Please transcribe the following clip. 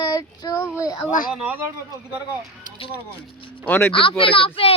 অনেকদিন পরে। আপেল।